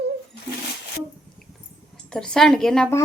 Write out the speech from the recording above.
तर सांडगे ना.